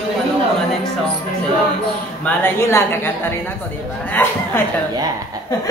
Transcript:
Yung ano, mga next song kasi malay nyo lang, kakanta rin ako, di ba? Yeah.